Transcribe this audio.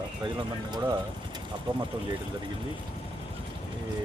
ప్రజలందరినీ కూడా అప్రమత్తం చేయడం జరిగింది.